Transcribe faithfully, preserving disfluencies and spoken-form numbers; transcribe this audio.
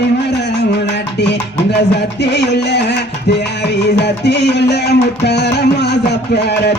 மரம் நட்டி அந்த சக்தியுள்ள தேவி சக்தியுள்ள முத்தாரம்மா சப்பர.